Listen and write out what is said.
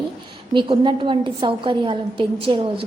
మీకున్నటువంటి సౌకర్యాలను పెంచే రోజు.